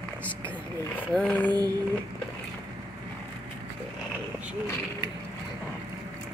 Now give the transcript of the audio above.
It's gonna be funny.